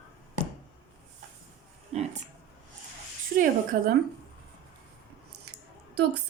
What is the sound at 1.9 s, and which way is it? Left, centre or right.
Speech, right.